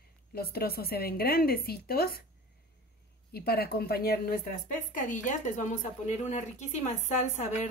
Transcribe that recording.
Los trozos se ven grandecitos. Y para acompañar nuestras pescadillas les vamos a poner una riquísima salsa verde.